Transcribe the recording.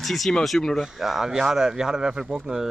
10 timer og 7 minutter. Ja, vi har da i hvert fald brugt noget.